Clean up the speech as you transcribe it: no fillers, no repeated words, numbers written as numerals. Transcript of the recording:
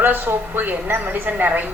Soap, என்ன medicine நிறைய.